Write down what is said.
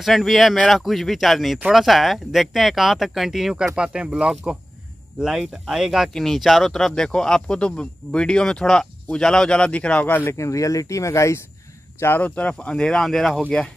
भी है, मेरा कुछ भी चार्ज नहीं, थोड़ा सा है। देखते हैं कहाँ तक कंटिन्यू कर पाते हैं ब्लॉग को, लाइट आएगा कि नहीं। चारों तरफ देखो, आपको तो वीडियो में थोड़ा उजाला उजाला दिख रहा होगा, लेकिन रियलिटी में गाइस चारों तरफ अंधेरा अंधेरा हो गया है।